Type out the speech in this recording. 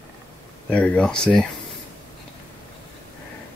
There you go, see?